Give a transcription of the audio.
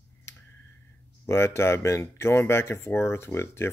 But I've been going back and forth with